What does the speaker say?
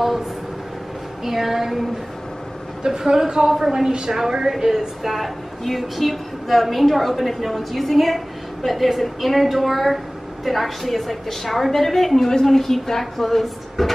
And the protocol for when you shower is that you keep the main door open if no one's using it, but there's an inner door that actually is like the shower bit of it, and you always want to keep that closed.